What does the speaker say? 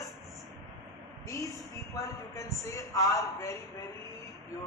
These people, you can say, are very, very